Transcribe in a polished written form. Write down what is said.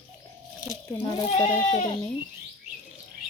একটু নাড়াচাড়া করে নিই।